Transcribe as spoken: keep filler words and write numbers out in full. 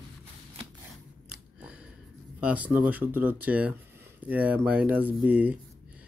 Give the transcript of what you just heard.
পাঁচ নম্বর সূত্র হচ্ছে এ মাইনাস বি।